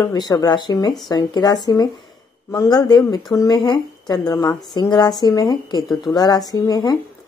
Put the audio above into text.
वृषभ राशि में, स्वयं की राशि में। मंगल देव मिथुन में है, चंद्रमा सिंह राशि में है, केतु तुला राशि में है।